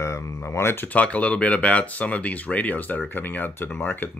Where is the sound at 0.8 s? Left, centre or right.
Centre.